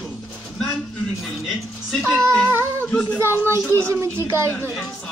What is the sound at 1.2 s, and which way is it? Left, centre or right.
Speech, centre.